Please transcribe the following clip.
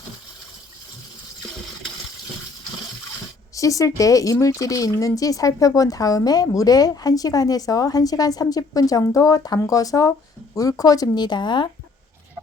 씻을 때 이물질이 있는지 살펴본 다음에 물에 1시간에서 1시간 30분 정도 담궈서 울커줍니다.